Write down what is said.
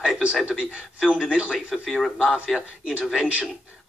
Papers had to be filmed in Italy for fear of mafia intervention.